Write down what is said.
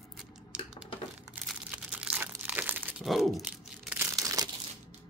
Oh.